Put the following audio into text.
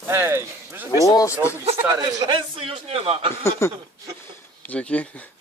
Ej, wiesz, co robisz, stary? Rzęsy już nie ma. Dzięki.